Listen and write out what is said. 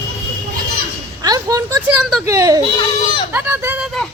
আমি ফোন করছিলাম তোকে। এটা দে দে দে।